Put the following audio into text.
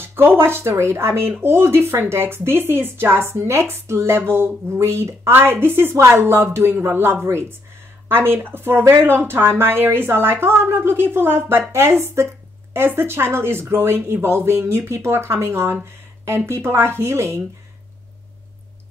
Go watch the read. I mean, all different decks. This is just next level read. This is why I love doing love reads. I mean, for a very long time, my Aries are like, oh, I'm not looking for love. But as the channel is growing, evolving, new people are coming on and people are healing.